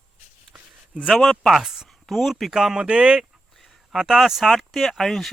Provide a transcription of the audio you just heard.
जवळपास तूर पिकामध्ये आता 60 ते 80.